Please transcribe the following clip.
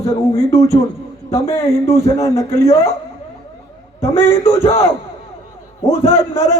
હું હિન્દુ છું. તમે હિન્દુ સેના નકલીઓ, તમે હિન્દુ છો. હું સાહેબ નરેન્દ્ર.